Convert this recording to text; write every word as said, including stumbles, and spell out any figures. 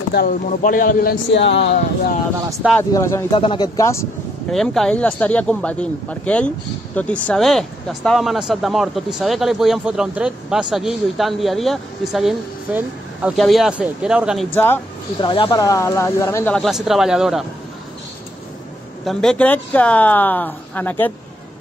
Del monopoli de la violència de, de l'Estat i de la Generalitat en aquest cas, creiem que ell l'estaria combatint, perquè ell, tot i saber que estava amenaçat de mort, tot i saber que li podien fotre un tret, va seguir lluitant dia a dia i seguint fent el que havia de fer, que era organitzar i treballar per a l'alliberament de la classe treballadora. També crec que en aquest